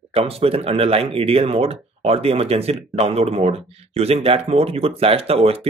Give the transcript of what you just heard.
comes with an underlying EDL mode or the emergency download mode. Using that mode, you could flash the OFP